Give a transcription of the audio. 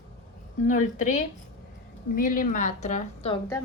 0,3 мм. Так, де